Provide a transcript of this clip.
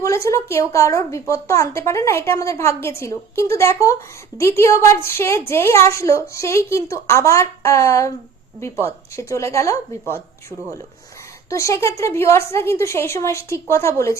বলেছিল কেউ কারোর বিপদ তো আনতে পারে না, এটা আমাদের ভাগ্যে ছিল। কিন্তু দেখো দ্বিতীয়বার সে যেই আসলো সেই কিন্তু আবার বিপদ, সে চলে গেল, বিপদ শুরু হলো। তো সেক্ষেত্রে ভিউয়ার্সরা কিন্তু সেই সময় ঠিক কথা বলেছিল।